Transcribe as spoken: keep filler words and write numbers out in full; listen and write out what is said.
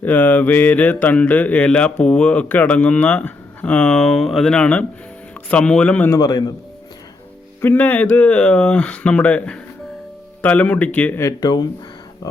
വേര്, തണ്ട്, ഇല, പൂവ് ഒക്കെ അടങ്ങുന്ന അതിനാണ് സമൂലം എന്ന് പറയുന്നത്. പിന്നെ ഇത് നമ്മുടെ തലമുടിക്ക് ഏറ്റവും.